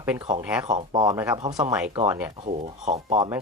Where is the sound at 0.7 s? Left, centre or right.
Centre.